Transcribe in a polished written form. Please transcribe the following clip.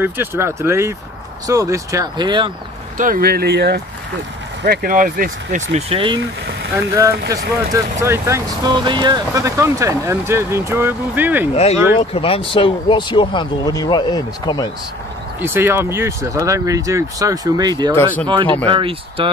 We're just about to leave. Saw this chap here. Don't really recognise this machine, and just wanted to say thanks for the content and the enjoyable viewing. Hey, you're welcome, man. So, what's your handle when you write in his comments? You see, I'm useless. I don't really do social media. I don't find it very.